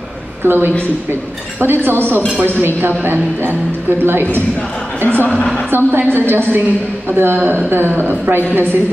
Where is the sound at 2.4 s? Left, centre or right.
Right.